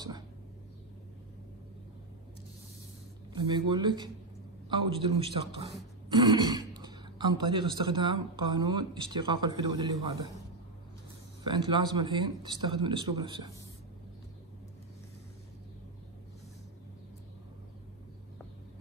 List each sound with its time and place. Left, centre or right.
3.3 s speech: centre
11.4 s speech: centre